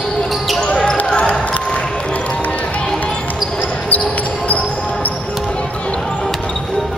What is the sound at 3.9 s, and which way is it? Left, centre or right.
Basketball bounce, left.